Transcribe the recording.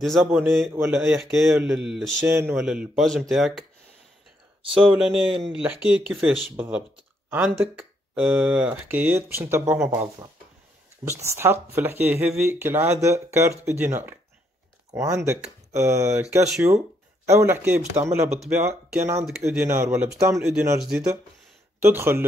Des abonnés ولا اي حكاية لل chaîne ولا لل page نتاعك. So لاني الحكاية كيفاش بالضبط، عندك حكايات باش نتبعوها مع بعضنا. باش تستحق في الحكاية هذه كالعادة carte e-dinar، وعندك الكاشيو. أول حكاية باش تعملها بالطبيعة كان عندك e-dinar ولا باش تعمل e-dinar جديدة، تدخل.